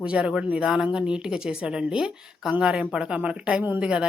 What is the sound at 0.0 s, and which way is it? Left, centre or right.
Speech, right.